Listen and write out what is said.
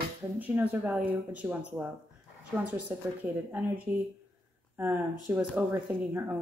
She knows her value and she wants love. She wants reciprocated energy. She was overthinking her own.